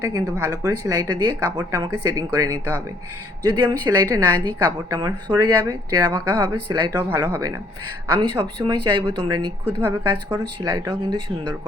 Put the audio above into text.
কিন্তু ভালো করে সেলাইটা দিয়ে কাপড়টা আমাকে সেটিং করে নিতে হবে। যদি আমি সেলাইটা না দিই কাপড়টা আমার সরে যাবে, টেরা বাঁকা হবে, সেলাইটাও ভালো হবে না। আমি সবসময় চাইবো তোমরা নিখুঁতভাবে কাজ করো, সেলাইটাও কিন্তু সুন্দর করো।